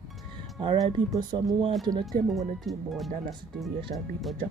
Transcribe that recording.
Alright, people, so I want to tell me what you think about Donna situation, people. Drop